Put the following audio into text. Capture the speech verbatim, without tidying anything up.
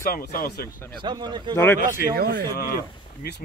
Samo, samo sekund. Samo neka Daleko. Znači, a, mi smo